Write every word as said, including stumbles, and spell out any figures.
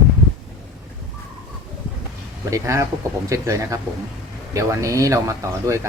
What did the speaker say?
สวัสดีครับพบกับผมเช่นเคยนะครับผม เดี๋ยววันนี้เรามาต่อด้วย